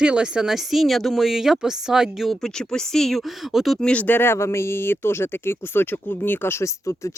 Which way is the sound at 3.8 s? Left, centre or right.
Left.